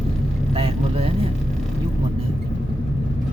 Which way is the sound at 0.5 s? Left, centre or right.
Right.